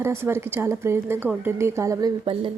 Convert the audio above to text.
సింహరాశి వారికి చాలా ప్రయోజనంగా ఉంటుంది. ఈ కాలంలో మీ పనులన్నీ